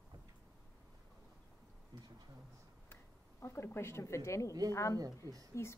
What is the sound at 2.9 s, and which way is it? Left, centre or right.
Speech, left.